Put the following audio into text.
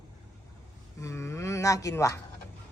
น่ากินว่ะ